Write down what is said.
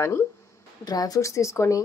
కానీ dry fruits తీసుకొని.